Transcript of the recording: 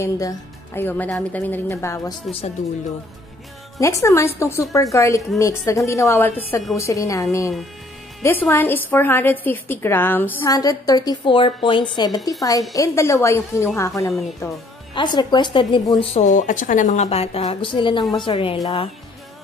And, ayun, madami-dami na rin nabawas doon sa dulo. Next naman is itong super garlic mix. Talagang di nawawala ito sa grocery namin. This one is 450 grams, 134.75, and dalawa yung kinuha ko naman ito. As requested ni Bunso at saka ng mga bata, gusto nila ng mozzarella.